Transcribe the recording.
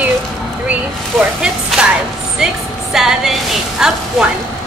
2, 3, 4, hips, 5, 6, 7, 8, up, 1.